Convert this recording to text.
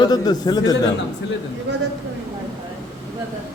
ছেলেদের নাম। ছেলেদের। ইবাদত।